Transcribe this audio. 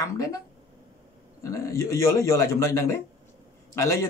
ទេណាយល់ចំណុចហ្នឹងទេឥឡូវ។